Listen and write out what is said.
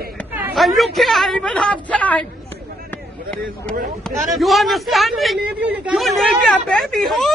And you can't even have time. You understand me? You leave your baby home.